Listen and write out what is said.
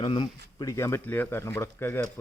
ഒന്നും പിടിക്കാൻ പറ്റില്ല, കാരണം ഇവിടെയൊക്കെ ഗ്യാപ്പ്.